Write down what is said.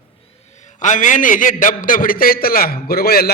ಅವೇನು ಎದೆ dub dub ಹಿಡಿತಾ ಇತ್ತಲ್ಲ ಗುರುಗಳು ಎಲ್ಲ.